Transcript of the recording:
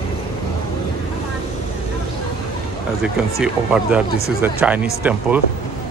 As you can see over there, this is a Chinese temple.